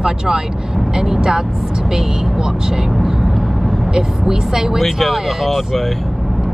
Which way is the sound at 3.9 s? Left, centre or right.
Centre.